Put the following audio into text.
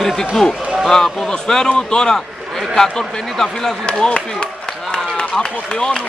Κρητικού ποδοσφαίρου. Τώρα 150 φίλαθλοι του ΟΦΗ αποθεώνουν.